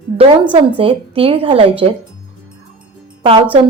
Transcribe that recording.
2 चमचे तीळ घालायचे, पाव चमचा.